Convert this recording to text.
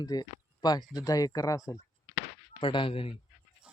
ते 5 ते 10 एकर असेल पटांगणी.